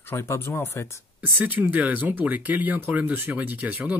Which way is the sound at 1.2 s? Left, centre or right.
Right.